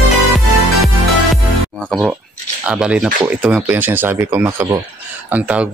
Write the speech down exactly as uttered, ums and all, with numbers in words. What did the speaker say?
Mga kabro, ah, bali na po, ito na po yung sinasabi ko mga kabro. Ang tawag.